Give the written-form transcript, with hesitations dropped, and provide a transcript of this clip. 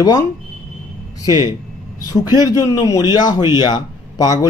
এবং সে সুখের জন্য মরিয়া হইয়া পাগল।